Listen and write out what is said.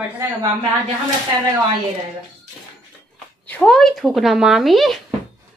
बैठा रहेगा, मैं जहाँ मैं पैर रहेगा वहाँ ये रहेगा। छोई थूकना मामी।